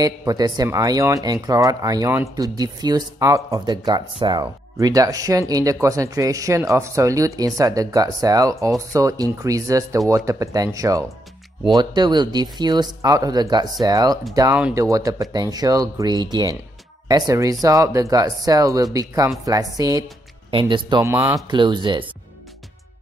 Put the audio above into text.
Potassium ion and chloride ion to diffuse out of the guard cell. Reduction in the concentration of solute inside the guard cell also increases the water potential. Water will diffuse out of the guard cell down the water potential gradient. As a result, the guard cell will become flaccid and the stoma closes.